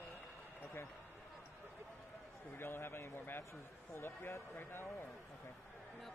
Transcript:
Okay. So we don't have any more matches pulled up yet right now, or okay? Nope.